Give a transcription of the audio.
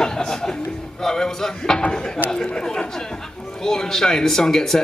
Right, where was I? Ball and Chain. This one gets